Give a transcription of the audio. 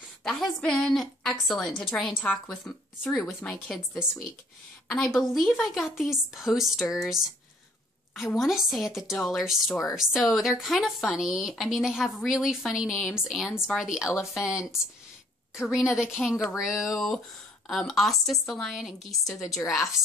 That has been excellent to try and talk through with my kids this week. And I believe I got these posters, I want to say at the dollar store. So they're kind of funny. I mean, they have really funny names. Ansvar the elephant, Karina the kangaroo, Ostis the lion, and Gista the giraffe.